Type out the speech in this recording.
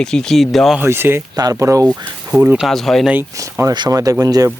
কি কি দেওয়া হয়েছে, তারপরেও ফুল কাজ হয় নাই। অনেক সময় দেখবেন যে।